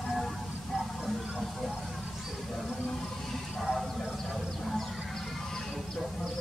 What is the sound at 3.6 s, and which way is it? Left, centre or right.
Clip-clop, centre.